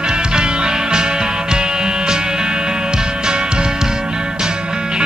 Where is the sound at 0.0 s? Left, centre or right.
Right.